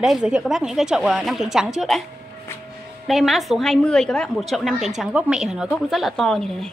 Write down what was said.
Đây giới thiệu các bác những cái chậu năm cánh trắng trước đã. Đây mã số 20 các bác, một chậu năm cánh trắng gốc mẹ phải nói gốc rất là to như thế này.